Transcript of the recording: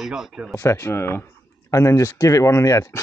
You got to kill it. Fish. Yeah. And then just give it one on the head.